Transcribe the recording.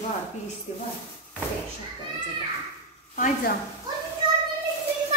Var, bir isti var. Dəhşət dərəcədə. Aycan.